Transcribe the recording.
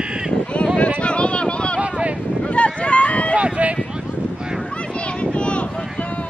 Go, James!